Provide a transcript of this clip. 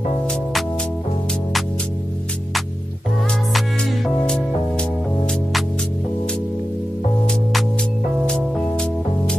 (no speech)